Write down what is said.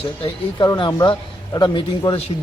তাই এই কারণে আমরা একটা মিটিং করে।